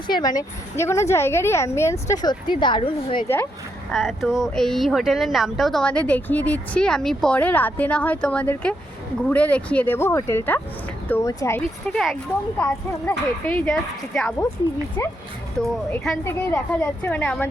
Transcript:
মানে যে কোনো জায়গারই অ্যাম্বিয়েন্সটা সত্যি দারুণ হয়ে যায়। তো এই হোটেলের নামটাও তোমাদের দেখিয়ে দিচ্ছি, আমি পরে রাতে না হয় তোমাদেরকে ঘুরে দেখিয়ে দেবো হোটেলটা। তো চাই বিচ থেকে একদম কাছে, আমরা হেঁটেই জাস্ট যাবো সি বিচে। তো এখান থেকেই দেখা যাচ্ছে, মানে আমাদের।